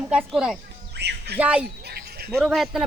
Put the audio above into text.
কাজ করায়। যাই বড় ভাইয়ের।